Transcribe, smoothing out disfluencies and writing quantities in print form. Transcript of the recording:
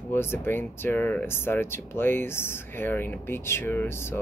Was the painter started to place her in a picture.